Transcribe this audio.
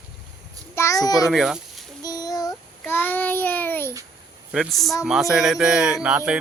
Super ఉంది కదా friends. మా సైడ్ అయితే నాట్లు.